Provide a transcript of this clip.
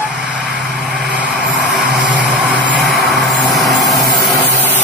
(no speech)